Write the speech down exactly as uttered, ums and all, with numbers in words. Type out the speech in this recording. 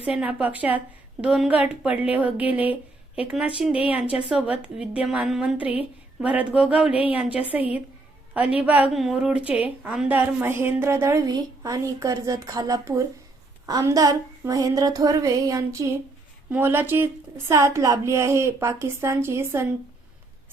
शिवसेना पक्षात दोन गट पडले गेले. एकनाथ शिंदे यांच्यासोबत विद्यमान मंत्री भरत गोगावले यांच्यासहित अलिबाग मुरुडचे आमदार महेंद्र दळवी आणि कर्जत खालापूर आमदार महेंद्र थोरवे यांची मोलाची साथ लाभली आहे. पाकिस्तानची सं.